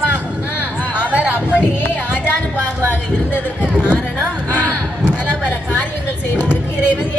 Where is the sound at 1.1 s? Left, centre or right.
Right.